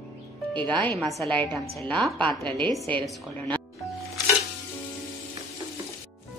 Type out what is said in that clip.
ಈಗ ಈ ಮಸಾಲೆ ಐಟಮ್ಸ್ ಎಲ್ಲ ಪಾತ್ರೆಯಲ್ಲಿ ಸೇರಿಸ್ಕೊಳ್ಳೋಣ.